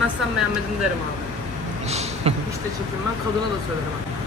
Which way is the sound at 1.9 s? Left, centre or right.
Centre.